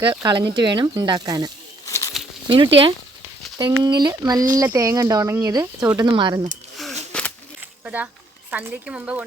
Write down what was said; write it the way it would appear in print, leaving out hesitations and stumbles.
കളഞ്ഞിട്ട് വേണം ഉണ്ടാക്കാൻ. മീനുട്ടിയെ, തെങ്ങിൽ നല്ല തേങ്ങ ഉണ്ട് ഉണങ്ങിയത്, ചോട്ടുന്ന് മാറുന്നു. അപ്പോൾ ദാ സന്ധ്യയ്ക്ക് മുമ്പ്.